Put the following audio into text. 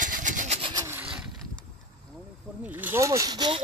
No, no, no, no. Only for me. He's almost go.